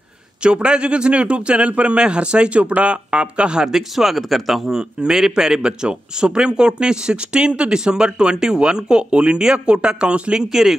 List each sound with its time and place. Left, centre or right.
0.4 s speech: right